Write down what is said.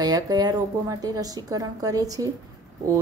કયા કયા રોગો માટે રસીકરણ કરે છે?